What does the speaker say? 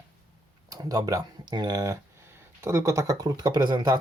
Dobra, to tylko taka krótka prezentacja.